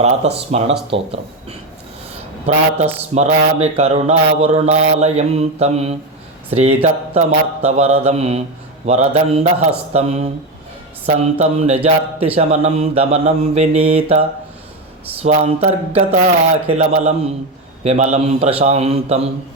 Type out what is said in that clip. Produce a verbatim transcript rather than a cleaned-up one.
ప్రాతస్మరణ స్తోత్రం. ప్రాతస్మరామి కరుణావరుణాలయం తం శ్రీదత్తమార్తవరదం వరదండహస్తం సంతం నిజార్తిశమనం దమనం వినీత స్వాంతర్గతాఖిలమలం విమలం ప్రశాంతం.